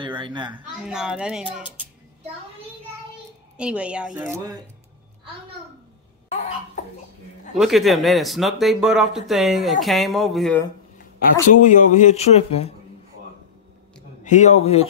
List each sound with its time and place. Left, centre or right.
0.0 s a woman's voice: centre
0.8 s speech: centre
3.5 s speech: centre
6.3 s speech: left
7.5 s speech: centre
11.5 s speech: left
14.2 s speech: left